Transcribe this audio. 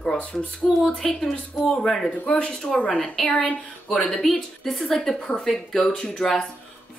Girls from school, take them to school, run to the grocery store, run an errand, go to the beach. This is like the perfect go-to dress.